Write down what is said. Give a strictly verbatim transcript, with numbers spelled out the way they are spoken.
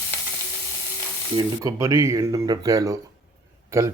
ఎండు కొబ్బరి, ఎండు మిరపకాయలు కలిపి.